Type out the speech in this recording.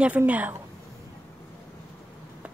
Never know.